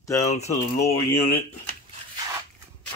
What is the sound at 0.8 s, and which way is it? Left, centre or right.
Speech, centre.